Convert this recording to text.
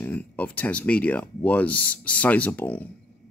Of Tasmania was sizable.